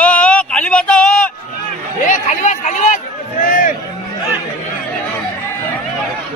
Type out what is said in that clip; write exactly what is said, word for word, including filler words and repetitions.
खाली बसा. ए, खाली बस, खाली बस.